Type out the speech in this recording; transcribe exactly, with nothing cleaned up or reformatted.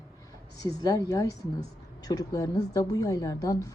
Sizler yaysınız, çocuklarınız da bu yaylardan.